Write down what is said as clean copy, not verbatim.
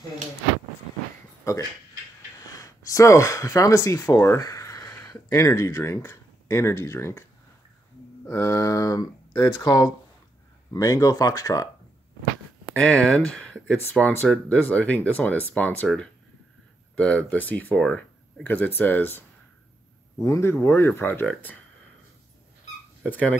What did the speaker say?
Okay. So I found a C4 energy drink. It's called Mango Foxtrot. And it's sponsored. I think this one is sponsored, the C4, because it says Wounded Warrior Project. That's kind of